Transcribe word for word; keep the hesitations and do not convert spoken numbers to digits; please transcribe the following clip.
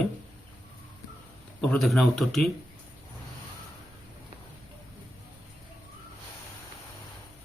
তারপরে দেখে নাও উত্তরটি।